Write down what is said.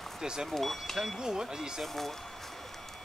Putain, c'est un beau, hein. C'est un gros, ouais. Vas-y, c'est un beau. Hein.